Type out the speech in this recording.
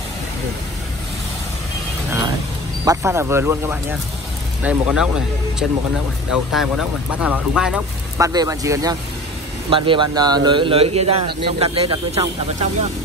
Đấy, bắt phát là vừa luôn các bạn nhá. Đây một con ốc này, chân một con ốc này, đầu tai một con ốc này, bắt vào đúng hai ốc. Bạn về bạn chỉ cần nhá. Bạn về bạn lới kia ra, xong đặt lên, đặt bên trong, đặt vào trong nhá.